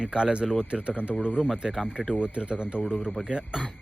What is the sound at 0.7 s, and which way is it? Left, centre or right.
Speech, right.